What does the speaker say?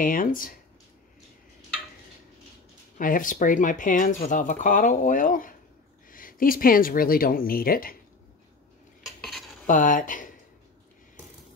Pans. I have sprayed my pans with avocado oil. These pans really don't need it, but